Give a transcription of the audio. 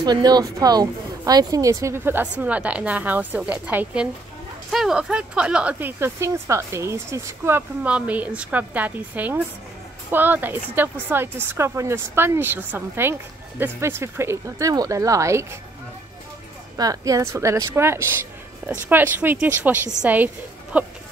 For North Pole. I think is if we put that something like that in our house, it'll get taken. Tell you what, I've heard quite a lot of the good things about these Scrub Mummy and Scrub Daddy things. What are they? It's a double-sided scrubber and a sponge or something. They're supposed to be pretty. I don't know what they're like. But yeah, that's what they're. A scratch-free dishwasher safe. Pop.